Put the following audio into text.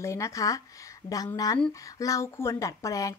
เลยนะคะ ดังนั้นเราควรดัดแปลง